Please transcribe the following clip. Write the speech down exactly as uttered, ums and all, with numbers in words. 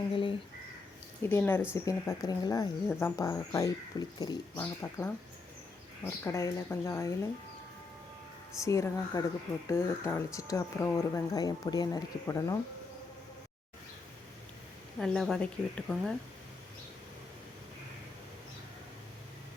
இது என்ன ரெசிபின்னு பார்க்குறீங்களா? இதுதான் பா காய் புளிக்கறி. வாங்க பார்க்கலாம். ஒரு கடாயில் கொஞ்சம் ஆயில், சீரகம், கடுகு போட்டு தாளிச்சிட்டு அப்புறம் ஒரு வெங்காயம் பொடியாக நறுக்கி போடணும். நல்லா வதக்கி விட்டுக்கோங்க.